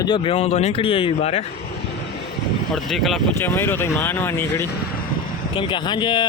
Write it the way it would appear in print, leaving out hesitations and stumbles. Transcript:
જો ભેહું તો નીકળી આવી બારે, અડધી કલાક ઊંચે માર્યો તો માનવા નીકળી, કેમ કે સાંજે.